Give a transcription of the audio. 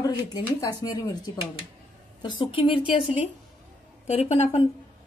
Powder घेतली मी, काश्मीरी मिरची powder. तर सुकी मिरची असली तरी पण आपण.